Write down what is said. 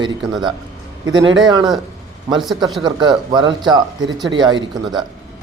ഇരിക്കുന്നത്. ഇതിനിടെയാണ് മത്സ്യകർഷകർക്ക് വരൾച്ച തിരിച്ചടിയായിരിക്കുന്നത്.